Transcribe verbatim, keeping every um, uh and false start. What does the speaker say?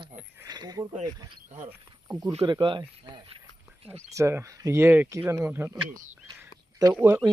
কুকুর করে কয়, ধরো। কুকুর করে কয়। হ্যাঁ। আচ্ছা, ইয়ে কি জানি মনে হয়। তো ওই।